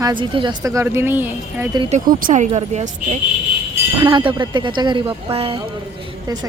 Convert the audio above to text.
आज इथे जास्त गर्दी नाही आहे, नाहीतर इथे खूप सारी गर्दी असते. पण आता प्रत्येकाच्या घरी बाप्पा आहे ते.